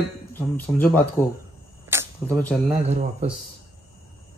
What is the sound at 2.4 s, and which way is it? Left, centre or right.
Speech, centre.